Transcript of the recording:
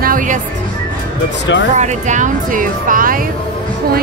Now we just Let's start. Brought it down to 5.